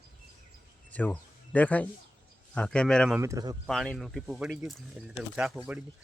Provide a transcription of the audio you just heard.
જુઓ, દેખાય? આ કેમેરામાં મિત્રો થોડુંક પાણીનું ટીપું પડી ગયું એટલે થોડુંક ઝાંખું પડી ગયું.